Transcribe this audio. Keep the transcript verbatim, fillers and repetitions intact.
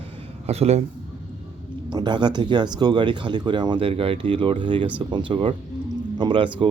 আসলে ঢাকা থেকে আজকেও গাড়ি খালি করে আমাদের গাড়িটি লোড হয়ে গেছে পঞ্চগড়। আমরা আজকেও।